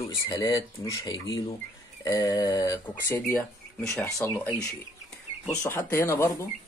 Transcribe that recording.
اسهالات، مش هيجيله كوكسيديا، مش هيحصل له اي شيء. بصوا حتى هنا برضو.